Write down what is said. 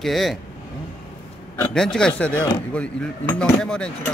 게 렌치가 있어야 돼요. 이걸 일명 해머 렌치라고.